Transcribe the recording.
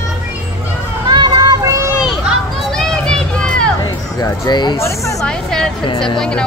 Come on, Aubrey! I believe in you! We got Jace. What if I lie and said I had a sibling and I